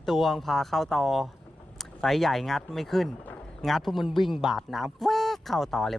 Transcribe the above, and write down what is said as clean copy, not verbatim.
ตวงพาเข้าต่อ ไซส์ใหญ่งัดไม่ขึ้น งัดพวกมันวิ่งบาดน้ำแวกเข้าต่อเลย